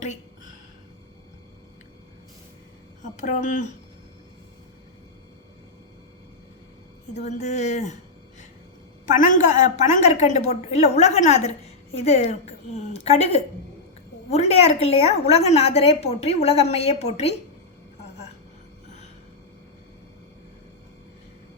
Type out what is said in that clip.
அப்புறம் இது வந்து பனங்கற்கண்டு போட்டு, இல்லை உலகநாதர், இது கடுகு உருண்டையாக இருக்கு இல்லையா, உலகநாதரே போற்றி உலகம்மையே போற்றி. ஆஹா.